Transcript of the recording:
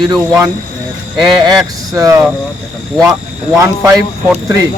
01 AX 1543.